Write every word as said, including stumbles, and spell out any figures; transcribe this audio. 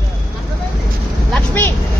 Lakshmi.